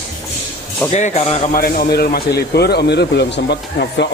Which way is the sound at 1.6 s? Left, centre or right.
Left.